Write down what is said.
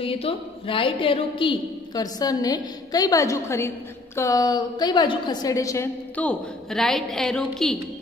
જોઈએ તો right arrow key કર્સરને કઈ બાજુ ખસેડે છે? તો રાઈટ એરો કી.